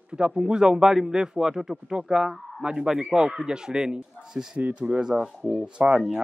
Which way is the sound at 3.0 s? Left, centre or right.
Right.